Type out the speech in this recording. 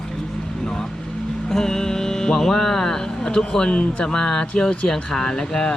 เนาะ หวังว่าทุกคนจะมาเที่ยวเชียงคานแล้วก็